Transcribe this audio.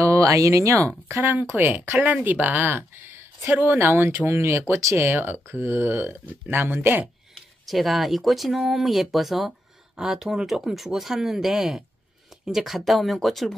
아이는요, 카랑코에 칼란디바 새로 나온 종류의 꽃이에요. 그 나무인데 제가 이 꽃이 너무 예뻐서 돈을 조금 주고 샀는데 이제 갔다 오면 꽃을